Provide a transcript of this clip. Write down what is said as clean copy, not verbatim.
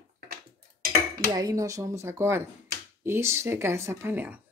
E aí, nós vamos agora esfregar essa panela.